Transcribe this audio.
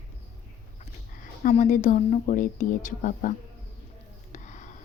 আমাদের ধন্য করে দিয়েছো পাপা।